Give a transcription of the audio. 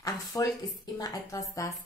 Erfolg ist immer etwas, das